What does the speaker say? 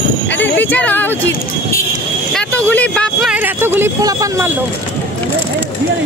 এটির বিচার হওয়া উচিত। এতগুলি বাপ মায়ের এতগুলি পোলাপান মারলো।